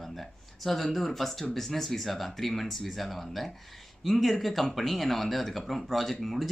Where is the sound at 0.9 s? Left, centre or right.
Centre.